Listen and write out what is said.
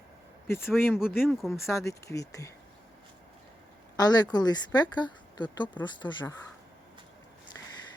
Під своїм будинком садить квіти. Але коли спека, то то просто жах.